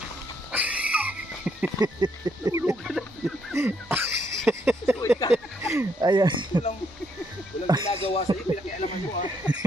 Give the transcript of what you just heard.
Ayan. Walang ginagawa sa'yo, pinakialaman mo ah.